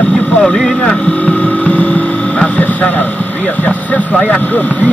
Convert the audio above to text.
De Paulínia, para acessar as vias de acesso aí a Campinas.